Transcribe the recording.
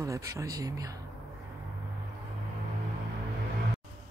Lepsza ziemia.